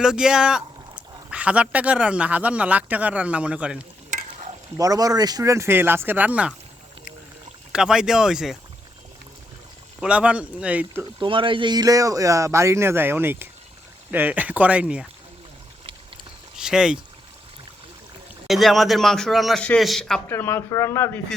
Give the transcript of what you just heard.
হলো গিয়া হাজার টাকার রান্না, হাজার না লাখ টাকার রান্না মনে করেন। বড় বড় রেস্টুরেন্ট ফেল, আজকের রান্না কাপাই দেওয়া হয়েছে। পোলাপান এই তোমার ওই যে ইলে বাড়ি নিয়ে যায় অনেক কড়াই নিয়ে সেই। এই যে আমাদের মাংস রান্না শেষ, আফটার মাংস রান্না দিস.